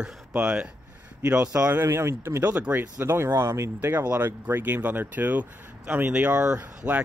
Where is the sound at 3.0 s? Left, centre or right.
Right.